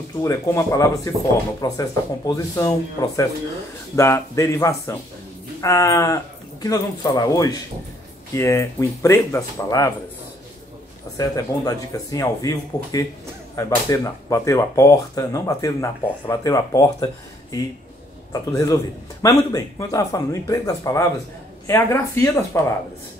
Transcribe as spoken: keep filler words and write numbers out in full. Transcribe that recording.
Estrutura, é como a palavra se forma, o processo da composição, o processo da derivação. Ah, o que nós vamos falar hoje, que é o emprego das palavras, tá certo? É bom dar dica assim ao vivo, porque aí bater na, bateram a porta, não bateram na porta, bateram a porta e tá tudo resolvido. Mas muito bem, como eu estava falando, o emprego das palavras é a grafia das palavras.